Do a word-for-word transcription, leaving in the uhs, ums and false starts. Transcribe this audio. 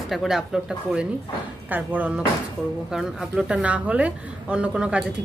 করে আপলোডটা করে নিই, তারপর অন্য কাজ করব, কারণ আপলোডটা না হলে অন্য কোনো কাজে ঠিক।